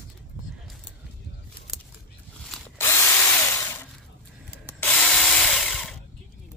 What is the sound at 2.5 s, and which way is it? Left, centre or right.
Drill, centre.